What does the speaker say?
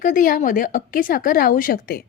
कधी यामध्ये अख्खी साखर राहू शकते.